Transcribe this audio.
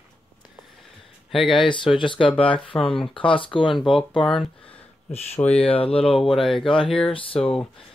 Hey guys, so I just got back from Costco and Bulk Barn. I'll show you a little what I got here. So